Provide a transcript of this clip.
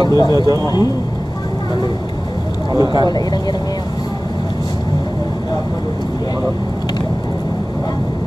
Ambil ini aja. Ambilkan. Boleh ireng-irengnya.